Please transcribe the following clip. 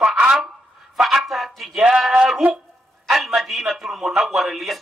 Taam fa ata tijaaru almadinatu almunawwara.